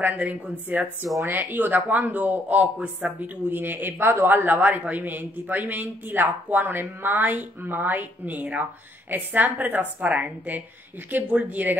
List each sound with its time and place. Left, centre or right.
0.0 s a woman's voice: right
1.0 s speech: right
1.3 s a woman's voice: right